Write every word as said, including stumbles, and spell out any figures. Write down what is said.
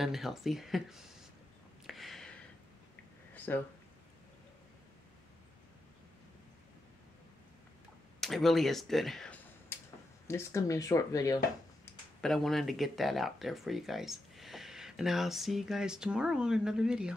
Unhealthy. So it really is good. This is gonna be a short video, but I wanted to get that out there for you guys. And I'll see you guys tomorrow on another video.